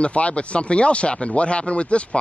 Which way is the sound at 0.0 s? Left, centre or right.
Left.